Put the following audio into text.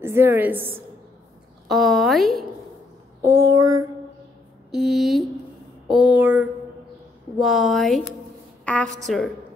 There is I or E or Y after.